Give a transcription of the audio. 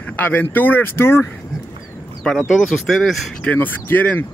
Adventurers Tour para todos ustedes que nos quieren.